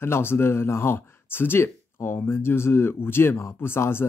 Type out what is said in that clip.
很老实的人了哈。持戒哦，我们就是五戒嘛，不杀生。